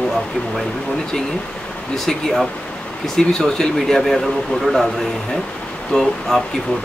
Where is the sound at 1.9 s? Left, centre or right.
Centre.